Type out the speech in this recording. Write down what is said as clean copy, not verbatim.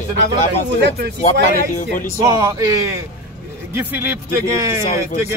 Avant tout, vous êtes un citoyen haïtien. Bon, e Guy Philippe te gen.